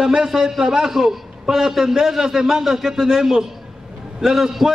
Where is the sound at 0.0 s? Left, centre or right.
Centre.